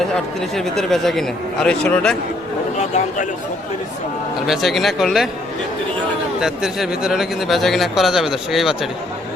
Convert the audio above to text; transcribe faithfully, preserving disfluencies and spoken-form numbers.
আটত্রিশের ভিতরে বেচা কিনা। আর ওই ছোটোটা? দাম চাইলে ছত্রিশ। আর বেচা কিনা করলে তেত্রিশের ভিতরে হলে কিন্তু বেচা কিনা করা যাবে দর্শক এই বাচ্চাটি।